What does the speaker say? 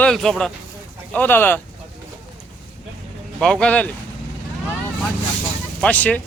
चोपडा. ओ दादा, भाव का झाले? 500.